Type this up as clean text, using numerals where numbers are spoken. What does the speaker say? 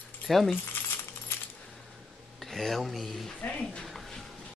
Tell me. Tell me.